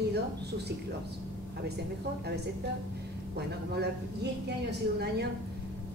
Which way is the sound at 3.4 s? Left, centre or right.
Right.